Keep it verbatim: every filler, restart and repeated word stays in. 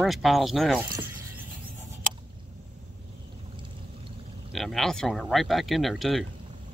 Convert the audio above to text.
Brush piles now. I mean, I'm throwing it right back in there too.